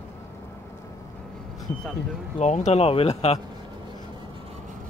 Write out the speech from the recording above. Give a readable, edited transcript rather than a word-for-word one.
ร้องตลอดเวลา